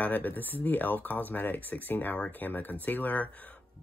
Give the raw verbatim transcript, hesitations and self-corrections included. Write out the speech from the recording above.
Got it, but this is the e l f. Cosmetics sixteen hour Camo Concealer.